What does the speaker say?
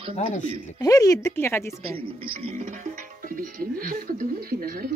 أنا نشد لك. غير يدك اللي غادي تبان. بسليم يحرق الدهون في النهار.